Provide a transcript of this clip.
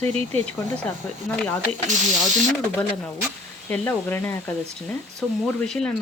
ಈ ರೀತಿ ಹೆಚ್ಕೊಂಡ್ರೆ ಸಾಕು. ನಾವು ಇದು ಯಾವುದನ್ನು ರುಬ್ಬಲ್ಲ, ನಾವು ಎಲ್ಲ ಒಗ್ಗರಣೆ ಹಾಕೋದಷ್ಟೇ. ಸೊ 3 ವಿಷಿಲ್ ನಾನು.